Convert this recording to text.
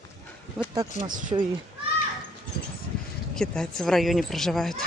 Вот так у нас еще и китайцы в районе проживают.